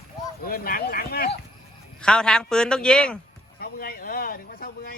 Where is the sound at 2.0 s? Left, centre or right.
Centre.